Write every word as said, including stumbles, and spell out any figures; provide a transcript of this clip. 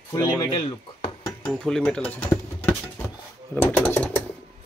Fully metal look. Fully metal আছে, এটা metal আছে।